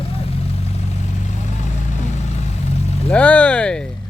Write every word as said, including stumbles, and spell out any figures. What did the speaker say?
เลย